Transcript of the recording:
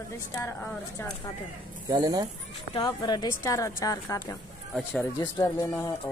Register और चार कापियाँ। क्या लेना है? स्टॉप, रजिस्टर और चार कापियाँ। अच्छा, रजिस्टर लेना है।